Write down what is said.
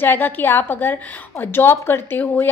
जाएगा कि आप अगर जॉब करते हो।